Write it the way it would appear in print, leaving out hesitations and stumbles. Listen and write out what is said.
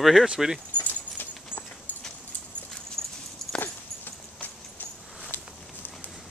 Over here, sweetie.